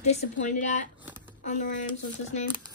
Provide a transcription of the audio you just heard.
Disappointed at on the Rams, what's his name?